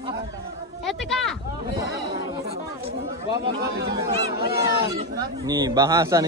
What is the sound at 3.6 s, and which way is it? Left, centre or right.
Speech, right.